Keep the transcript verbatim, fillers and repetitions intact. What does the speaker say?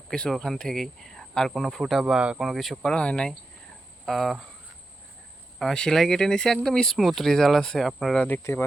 কিছু ওখান থেকেই, আর কোনো ফুটা বা কোনো কিছু করা হয় নাই। সেলাই কেটে নিছি, একদম স্মুথ রেজাল্ট আছে, আপনারা দেখতে পাচ্ছেন।